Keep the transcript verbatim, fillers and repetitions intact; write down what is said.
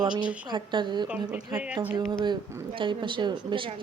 আমি খাটটা খাটটা ভালোভাবে চারিপাশে বেশি।